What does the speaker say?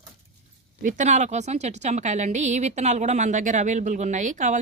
విత్తనాల కోసం చెట్టు చెమ్మకాయలండి. ఈ విత్తనాలు కూడా మన దగ్గర అవైలబుల్గా ఉన్నాయి. కావాలి.